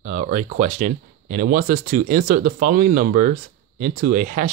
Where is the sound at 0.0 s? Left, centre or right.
Right.